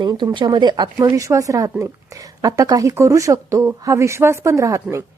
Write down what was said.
तुमच्यामध्ये आत्मविश्वास राहत नाही. आता काही करू शकतो हा विश्वास पण राहत नाही.